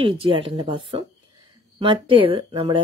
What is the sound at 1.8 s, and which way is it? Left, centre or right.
Speech, centre.